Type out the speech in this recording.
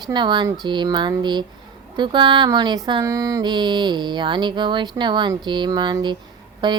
वैष्णवांची मांदी. तुका म्हणे संधी अनेक वैष्णवांची मांदी.